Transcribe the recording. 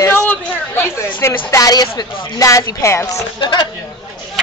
No apparent reason. His name is Thaddeus Nazi Pants.